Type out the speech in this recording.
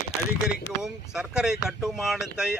அதிகரிக்கவும் சர்க்கரை கட்டுமானத்தை.